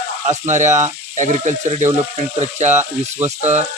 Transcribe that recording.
असणाऱ्या agriculture development ट्रस्टच्या विश्वस्त.